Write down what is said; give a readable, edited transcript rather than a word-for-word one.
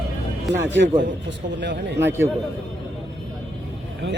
না, কেউ করে খোঁজ খবর নেওয়া হয়নি? না, কেউ করে।